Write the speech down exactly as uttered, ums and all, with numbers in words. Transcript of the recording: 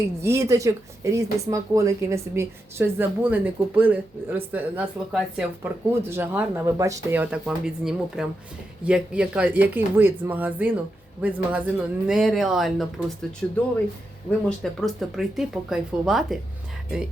Діточок, різні смаколики, ви собі щось забули, не купили. Росте- У нас локація в парку дуже гарна. Ви бачите, я отак вам відзніму прям, як, яка, який вид з магазину. Вид з магазину нереально просто чудовий. Ви можете просто прийти, покайфувати. Е,